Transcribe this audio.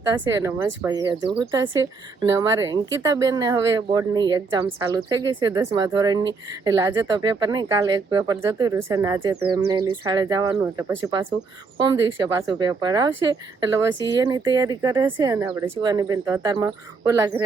છે અને વંશભાઈ હજુ હુતા છે. અને અમારે અંકિતાબેનને હવે બોર્ડની એક્ઝામ ચાલુ થઈ ગઈ છે 10મા ધોરણની. એટલે આજે તો પેપર નહીં, કાલે એક પેપર જતું રહ્યું છે અને આજે તો એમને નિશાળે જવાનું, એટલે પછી પાછું પરમ દિવસે પાછું પેપર આવશે, એટલે પછી એની તૈયારી કરે છે. અને આપણે શિવાની બેન તો અત્યારમાં ઓલા ઘરે.